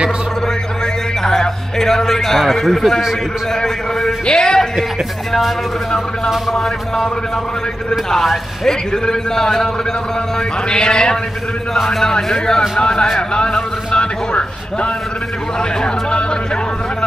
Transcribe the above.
800, 356. Yeah.